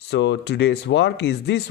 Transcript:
So today's work is this.